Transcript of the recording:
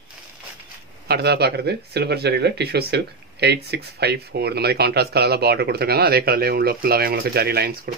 அடுத்ததாக பார்க்குறது silver ஜரியில் tissue silk 8654. இந்த மாதிரி கான்ட்ராஸ்ட் கலரில் பார்டர் கொடுத்துருக்காங்க. அதே கலர்லேயே உள்ள ஃபுல்லாகவே உங்களுக்கு ஜரி லைன்ஸ்.